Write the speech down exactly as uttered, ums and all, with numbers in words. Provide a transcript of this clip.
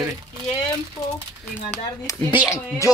Tiempo en andar diciendo. Bien, yo.